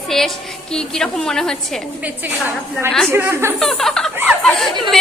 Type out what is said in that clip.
শেষ, কিরকম মনে হচ্ছে? বেঁচে গেলাম।